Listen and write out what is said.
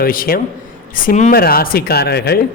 விஷயம், சிம்ம ராசிக்காரர்கள்.